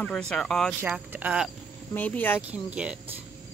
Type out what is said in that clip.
Numbers are all jacked up. Maybe I can get.